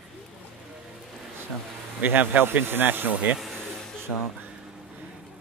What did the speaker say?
So we have Help International here. So.